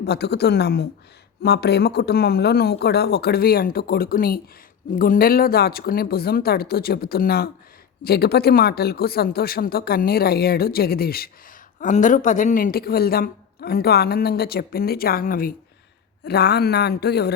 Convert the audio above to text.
బతుకుతున్నాము. మా ప్రేమ కుటుంబంలో నువ్వు కూడా ఒకడివి అంటూ కొడుకుని గుండెల్లో దాచుకుని భుజం తడుతూ చెబుతున్న జగపతి మాటలకు సంతోషంతో కన్నీరయ్యాడు జగదీష్. అందరూ పదండి ఇంటికి వెళ్దాం అంటూ ఆనందంగా చెప్పింది జాహ్నవి. రా అన్నా అంటూ.